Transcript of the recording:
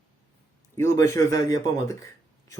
Yılbaşı özel yapamadık.